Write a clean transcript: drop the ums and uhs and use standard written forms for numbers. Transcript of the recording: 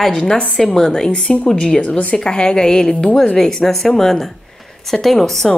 Na semana, em 5 dias, você carrega ele duas vezes na semana. Você tem noção?